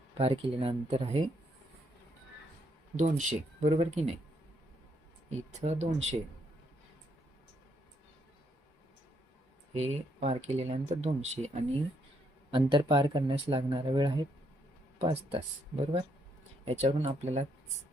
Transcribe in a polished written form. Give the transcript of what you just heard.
पार केलेलं अंतर आहे 200, बरोबर की नाही? इथं 200, हे पार केलेल्यानंतर 200 आणि अंतर पार करण्यास लागणारा वेळ आहे 5 तास, बरोबर. याच्यावरून आपल्याला